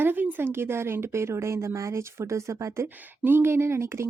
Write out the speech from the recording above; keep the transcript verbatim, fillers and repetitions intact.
அரவிந்த் சங்கீதா ரெண்டு பேரோட இந்த மேரேஜ் ஃபோட்டோஸை பார்த்து நீங்கள் என்ன நினைக்கிறீங்க?